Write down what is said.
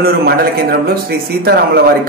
మండల కేంద్రంలో శ్రీ సీతారాముల వారి